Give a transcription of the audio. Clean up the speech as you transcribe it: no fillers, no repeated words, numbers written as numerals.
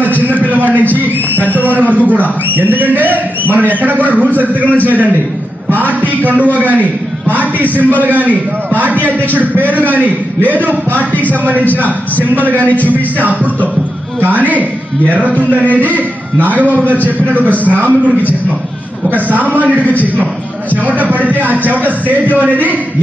చిన్న పిల్లవాడి నుంచి పెద్దవాడి వరకు కూడా. ఎందుకంటే మనం ఎక్కడ కూడా రూల్స్ అతిక్రమించలేదండి. పార్టీ కండువా గాని, పార్టీ సింబల్ గాని, పార్టీ అధ్యక్షుడి పేరు గాని, లేదు పార్టీకి సంబంధించిన సింబల్ గాని చూపిస్తే అప్పుడు తప్పు. కానీ ఎర్రతుండు అనేది నాగబాబు గారు చెప్పినట్టు ఒక శ్రామికుడికి చిహ్నం, ఒక సామాన్యుడికి చిహ్నం. చెమట పడితే ఆ చెమట సేద్యం అనేది.